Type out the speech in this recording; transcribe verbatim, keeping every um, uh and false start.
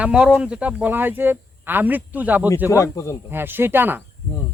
মরণ যেটা বলা হয় যে আমৃত্যু যাবজ্জীবন, পর্যন্ত, হ্যাঁ সেটা না। হুম।